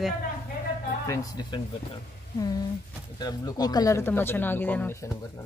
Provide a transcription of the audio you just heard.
Prints different ಬರುತ್ತೆ. ಈ ಥರ ಬ್ಲೂ. ಈ colour ತುಂಬಾ ಚೆನ್ನಾಗಿದೆ ನೋಡಿ. ಕಾಂಬಿನೇಷನ್ ಬರುತ್ತೆ.